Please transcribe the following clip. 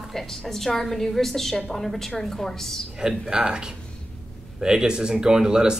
Cockpit as Jar maneuvers the ship on a return course. Head back. Vegas isn't going to let us.